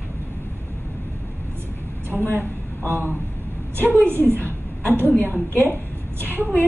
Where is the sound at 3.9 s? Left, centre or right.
Right.